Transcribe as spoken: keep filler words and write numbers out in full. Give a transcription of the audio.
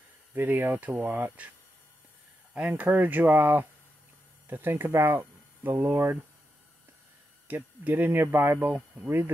video to watch. I encourage you all to think about the Lord. Get, get in your Bible, read the